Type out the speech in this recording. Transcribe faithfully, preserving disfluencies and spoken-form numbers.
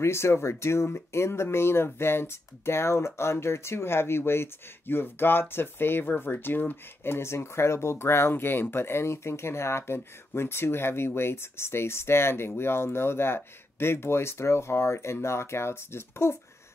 Fabricio Werdum in the main event, down under, two heavyweights. You have got to favor Werdum and his incredible ground game, but anything can happen when two heavyweights stay standing. We all know that. Big boys throw hard and knockouts just poof.